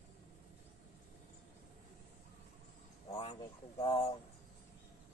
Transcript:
Waalaikumsalam.